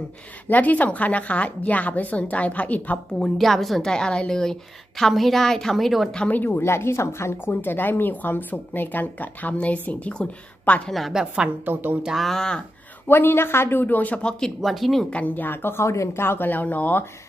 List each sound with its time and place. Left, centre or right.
0.5 s speech: left
3.2 s a woman's voice: centre
6.1 s speech: left
6.6 s speech: left
10.9 s a woman's voice: centre
11.1 s a woman's voice: centre
11.6 s speech: right
12.2 s speech: centre
13.1 s speech: left
14.6 s a woman's voice: centre
15.0 s speech: left